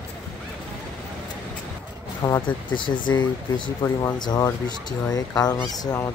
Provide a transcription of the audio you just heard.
আমাদের দেশে যে বেশি পরিমাণ ঝড় বৃষ্টি হয়, কারণ হচ্ছে আমাদের।